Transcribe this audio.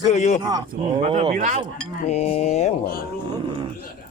คืออยู่ โอ้ มาเถอะมีเหล้า แม่ง